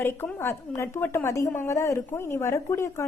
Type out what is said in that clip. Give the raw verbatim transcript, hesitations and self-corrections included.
வரைக்கும் நட்பு வட்டம் அதிகமாக தான் இருக்கும். இனி வரக்கூடிய கால.